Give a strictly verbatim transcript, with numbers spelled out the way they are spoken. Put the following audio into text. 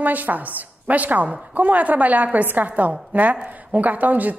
Mais fácil. Mas calma, como é trabalhar com esse cartão, né? Um cartão de